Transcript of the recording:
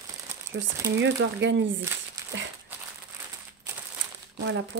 Je serai mieux organisée. Voilà pour